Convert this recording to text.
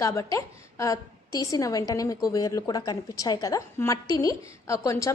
కాబట్టి తీసిన వెంటనే మీకు వేర్లు కూడా కనిపించాయి కదా. మట్టిని కొంచెం.